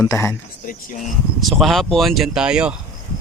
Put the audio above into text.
Puntahan. Stretch yung So kahapon, dyan tayo.